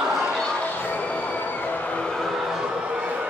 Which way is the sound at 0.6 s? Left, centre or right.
Left.